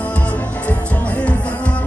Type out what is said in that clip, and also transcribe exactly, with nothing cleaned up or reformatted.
ไม่สาว